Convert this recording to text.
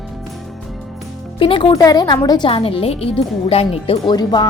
പിന്നെ കൂട്ടുകാരെ, നമ്മുടെ ചാനലിൽ ഇത് കൂടാഞ്ഞിട്ട് ഒരുപാട്